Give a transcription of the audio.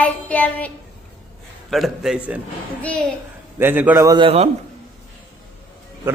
আইছি আমি। বেড়াতে আইছেন? জি। দেখছেন কটা বাজে এখন? কটা?